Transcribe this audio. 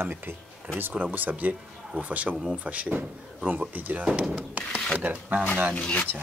Pe, urabizi ko nagusabye ubufasha ngo mumfashe, urumva? Egera hano, hagarara n'ahangaha neza cyane.